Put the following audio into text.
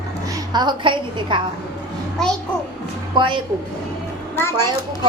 હવે કઈ રીતે ખાવાનું? પૈકું. પયકું, પયકું.